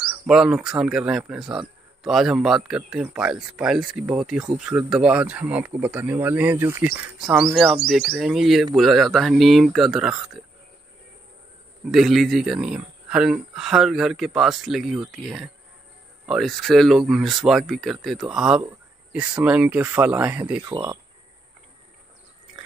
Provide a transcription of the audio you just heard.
बड़ा नुकसान कर रहे हैं अपने साथ। तो आज हम बात करते हैं पाइल्स। पाइल्स की बहुत ही खूबसूरत दवा आज हम आपको बताने वाले हैं, जो कि सामने आप देख रहे हैं ये बोला जाता है नीम का दरख्त। देख लीजिएगा, नीम हर घर के पास लगी होती है और इससे लोग मिसवाक भी करते हैं। तो आप इस समय इनके फल आए हैं, देखो आप।